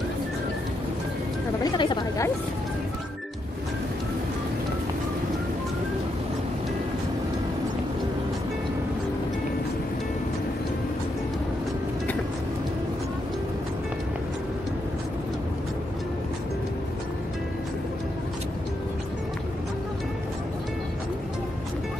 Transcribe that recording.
So, babalik na tayo sa bahay, guys.